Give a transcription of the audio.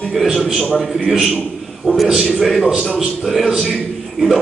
Igreja Missionária em Cristo. O mês que vem nós temos 13 e não.